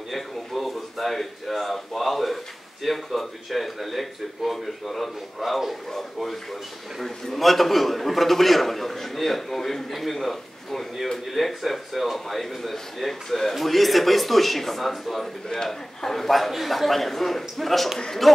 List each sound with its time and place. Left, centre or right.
0.1 s a man's voice: centre
7.3 s a man's voice: centre
15.5 s a man's voice: centre